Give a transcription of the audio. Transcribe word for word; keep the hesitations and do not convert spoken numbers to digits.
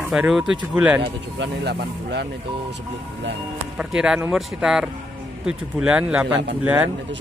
Baru tujuh bulan. Ya, tujuh bulan, ini delapan bulan, itu sepuluh bulan. Perkiraan umur sekitar tujuh bulan, delapan bulan. Itu.